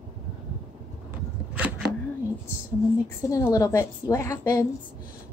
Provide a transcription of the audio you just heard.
All right, I'm gonna mix it in a little bit, see what happens.